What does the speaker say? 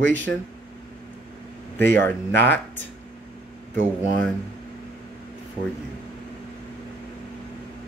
They are not the one for you.